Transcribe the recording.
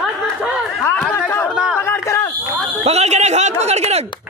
हाथ नहीं छोड़ना, पकड़ के रख, पकड़ के रख, हाथ पकड़ के रख।